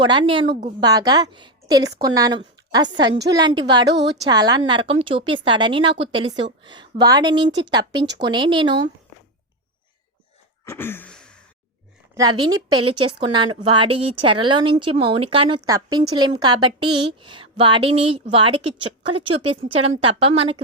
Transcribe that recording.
కూడా నేను బాగా తెలుసుకున్నాను. ఆ సంజు లాంటి వాడు చాలా నరకం చూపిస్తాడని నాకు తెలుసు. వాడి నుంచి తప్పించుకునే నేను రవిని పెళ్లి చేసుకున్నాను. వాడి ఈ చెరలో నుంచి మౌనికను తప్పించలేం కాబట్టి వాడికి చుక్కలు చూపించడం తప్ప మనకు.